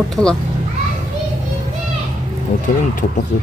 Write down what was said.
Ortala. Ortada mı toprak?